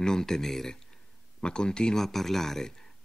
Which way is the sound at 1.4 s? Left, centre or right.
Left.